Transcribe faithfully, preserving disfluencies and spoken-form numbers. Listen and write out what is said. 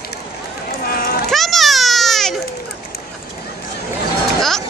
Come on! Oh.